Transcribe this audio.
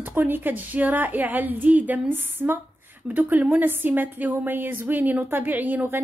صدقوني كتجي رائعة لذيذة من السما بدوك المنسمات اللي هما زوينين وطبيعيين.